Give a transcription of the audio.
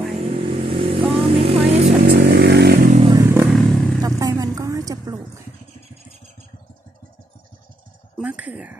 ก็ไม่ค่อยสดชื่น ต่อไปมันก็จะปลูก มะเขือ